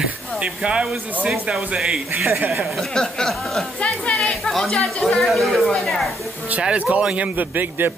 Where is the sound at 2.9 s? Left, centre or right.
Centre.